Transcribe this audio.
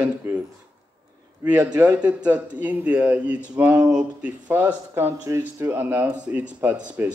Group. We are delighted that India is one of the first countries to announce its participation.